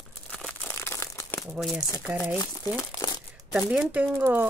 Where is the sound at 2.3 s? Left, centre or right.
Left.